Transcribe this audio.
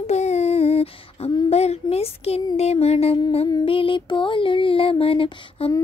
അമ്പർ മിസ്കിന്റെ മണം, അമ്പിളി പോലുള്ള മനം.